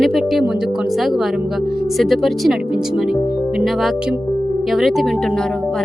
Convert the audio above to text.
కనిపెట్టి ముందుకు కొనసాగు వారముగా సిద్ధపరిచి నడిపించమని, విన్న వాక్యం ఎవరైతే వింటున్నారో.